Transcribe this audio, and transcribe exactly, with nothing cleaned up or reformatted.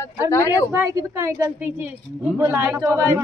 और नरेश भाई की भी कहीं गलती थी, बुलाई तो भाई।